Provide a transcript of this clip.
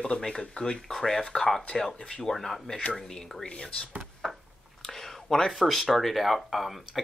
Able to make a good craft cocktail if you are not measuring the ingredients. When I first started out, I